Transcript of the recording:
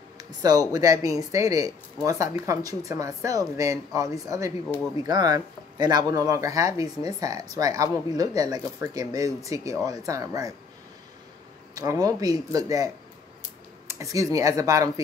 So with that being stated, once I become true to myself, then all these other people will be gone and I will no longer have these mishaps, right? I won't be looked at like a freaking meal ticket all the time, right? I won't be looked at, excuse me, as a bottom feeder.